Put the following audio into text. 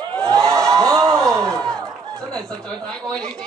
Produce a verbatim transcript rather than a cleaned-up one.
哇！真係實在太愛你哋。